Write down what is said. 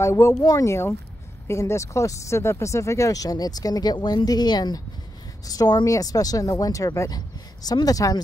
I will warn you, being this close to the Pacific Ocean, it's going to get windy and stormy, especially in the winter, but some of the times